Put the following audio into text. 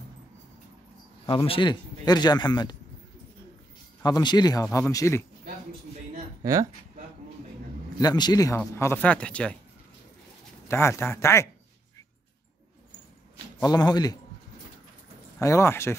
هذا مش إلي. ارجع يا محمد، هذا مش إلي، هذا مش إلي. مش مبيناه. يا؟ لا مش إلي هذا، هذا فاتح جاي. تعال تعال تعال، والله ما هو إلي. هاي راح شايف.